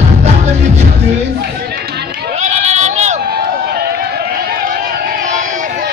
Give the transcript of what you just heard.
Stop the music, please.